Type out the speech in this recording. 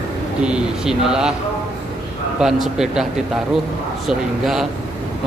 Di sinilah ban sepeda ditaruh sehingga.